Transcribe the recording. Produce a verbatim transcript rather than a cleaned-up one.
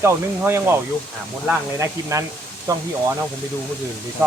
เก้าหนึ่งเขายังบอกอยู่อ่าบนล่างเลยนะคลิปนั้นช่องพี่อ๋อเนาะผมไปดูเมื่อคืนไปชอบ